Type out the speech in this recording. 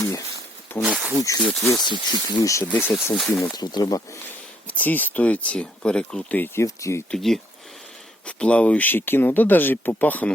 І понакручую отверстие чуть вище, 10 см. Треба в цій стойці перекрутити і в тій. Тоді в плаваючий кинув, да навіть по пахану.